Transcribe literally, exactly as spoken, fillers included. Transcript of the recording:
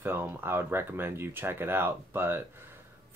Film, I would recommend you check it out. But